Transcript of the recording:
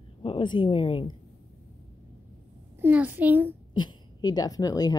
What was he wearing? Nothing. He definitely had.